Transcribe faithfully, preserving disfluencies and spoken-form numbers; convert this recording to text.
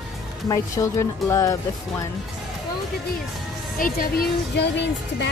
My children love this one. Oh, look at these. A W Jelly Beans Tabasco.